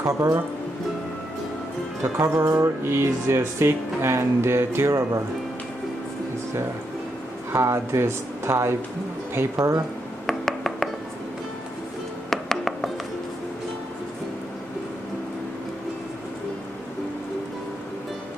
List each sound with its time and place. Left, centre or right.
0.0 s music: right
2.1 s music: right
2.8 s speech: right
7.5 s speech: right
9.6 s speech: right
10.2 s a sound: centre
12.3 s music: centre